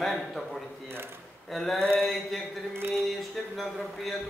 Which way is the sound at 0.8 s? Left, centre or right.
Right.